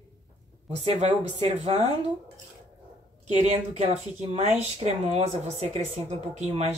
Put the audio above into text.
Você vai observando, querendo que ela fique mais cremosa, você acrescenta um pouquinho mais.